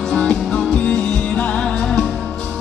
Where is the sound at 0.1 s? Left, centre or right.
Centre.